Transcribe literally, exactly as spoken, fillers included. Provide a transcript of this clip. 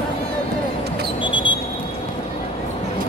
(no speech)